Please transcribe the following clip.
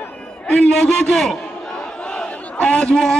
इन लोगों को आज वो।